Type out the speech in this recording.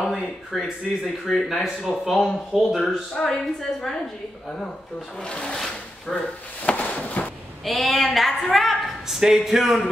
Only creates these, they create nice little foam holders. Oh, it even says Renogy. I know. Right. And that's a wrap. Stay tuned.